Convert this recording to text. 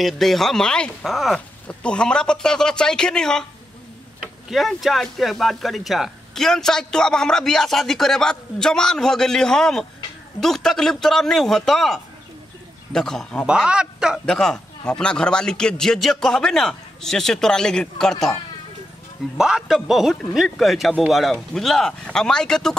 दे हम माय। हां तू हमरा पर तोरा चाइखे नहीं। हां केहन चाय के बात करै छा? केहन चाय तू अब हमरा बियाह शादी करे बाद जवान भ गेली हम, दुख तकलीफ तोरा नहीं होता। देख बात देख अपना घरवाली के जे जे कहबे ना से से तोरा ले करता। बात तो बहुत नीक कहै छा बौआ रौ, बुझला? आ माई के तू।